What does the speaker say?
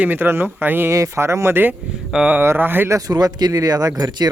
मित्रांनो, आणि फार्ममध्ये राहायला सुरुवात केलेली आहे आता घरची.